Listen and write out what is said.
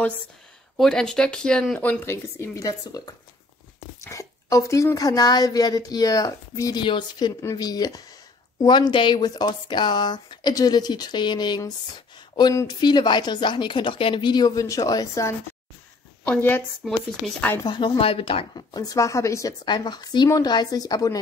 Holt ein Stöckchen und bringt es ihm wieder zurück. Auf diesem Kanal werdet ihr Videos finden wie One Day with Oscar, Agility Trainings und viele weitere Sachen. Ihr könnt auch gerne Videowünsche äußern. Und jetzt muss ich mich einfach nochmal bedanken. Und zwar habe ich jetzt einfach 37 Abonnenten.